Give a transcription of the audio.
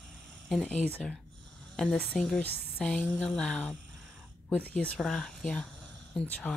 and Azer, and the singers sang aloud with Yizrahiah in charge.